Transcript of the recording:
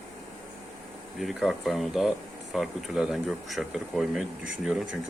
Bir iki akvaryuma daha farklı türlerden gökkuşakları koymayı düşünüyorum. Çünkü